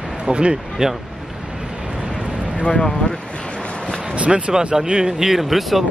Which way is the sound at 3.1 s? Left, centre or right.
Left.